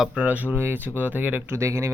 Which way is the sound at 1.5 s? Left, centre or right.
Right.